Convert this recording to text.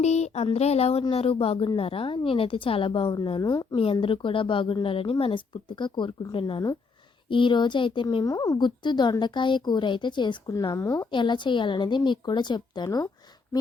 అందరూ ఎలా ఉన్నారు? బాగున్నారా? నేనైతే చాలా బాగున్నాను. మీ అందరూ కూడా బాగుండాలని మనస్ఫూర్తిగా కోరుకుంటున్నాను. ఈరోజు అయితే మేము గుత్తు దొండకాయ కూర అయితే చేసుకున్నాము. ఎలా చేయాలనేది మీకు కూడా చెప్తాను.